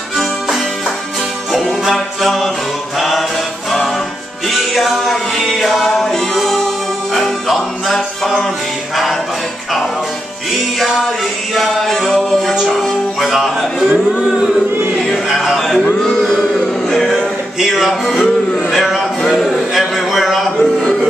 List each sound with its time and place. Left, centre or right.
1.5 s music: centre
4.5 s music: centre
11.5 s music: centre
13.2 s music: centre
14.1 s speech: centre
15.2 s music: centre
16.0 s a sound: centre
16.9 s music: centre
17.6 s music: centre
18.7 s a man's voice: centre
19.8 s a sound: centre